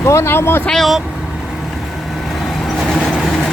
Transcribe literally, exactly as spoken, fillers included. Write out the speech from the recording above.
ก่อนเอามอไซค์ออก